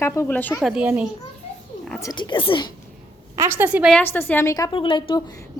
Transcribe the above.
কাপড়গুলো শুকা দিয়ে নি। আচ্ছা ঠিক আছে, আসতাছি ভাই, আসতাছি। আমি কাপড়গুলো একটু।